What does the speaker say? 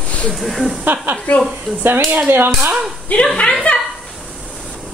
செமையா தேவாமா. Hands up.